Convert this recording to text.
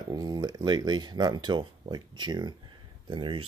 Lately, not until like June. Then they're usually.